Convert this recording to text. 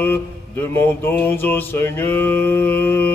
Demandons au Seigneur.